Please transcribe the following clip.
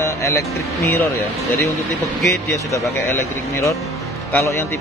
Electric mirror ya. Jadi untuk tipe G dia sudah pakai electric mirror. Kalau yang tipe